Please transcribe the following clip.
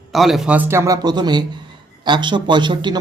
তাহলে ফার্স্টে আমরা প্রথমে 165।